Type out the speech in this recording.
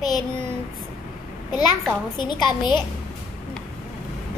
เป็นร่างสองของชินิกาเมะ